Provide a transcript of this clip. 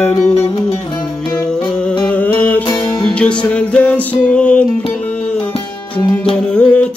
Onu duyar. Nice selden sonra kumdan öte.